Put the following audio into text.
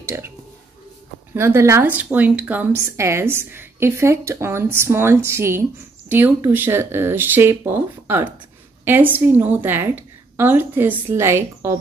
Now the last point comes as effect on small g due to shape of earth. As we know that earth is like